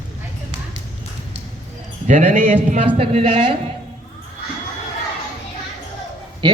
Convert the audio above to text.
ಜನನಿ ಎಷ್ಟು ಮಾರ್ಕ್ಸ್ ತೆಗೆದಿದ್ದಾಳೆ?